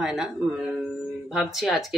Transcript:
হয় না। ভাবছি আজকে।